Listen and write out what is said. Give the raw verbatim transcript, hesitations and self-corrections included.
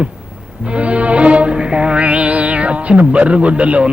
చచ్చిన బర్రెగొడ్డల్లో.